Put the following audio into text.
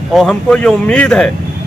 और हमको ये उम्मीद है।